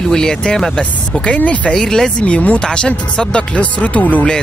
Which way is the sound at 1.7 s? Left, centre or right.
Centre.